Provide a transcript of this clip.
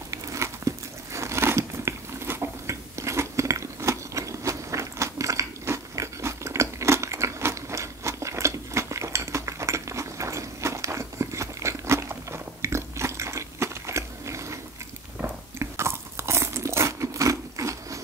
(no speech)